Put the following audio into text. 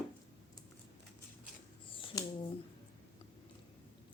So,